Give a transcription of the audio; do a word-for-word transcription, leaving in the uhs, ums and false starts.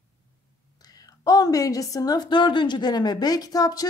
on birinci sınıf dördüncü deneme B kitapçığı.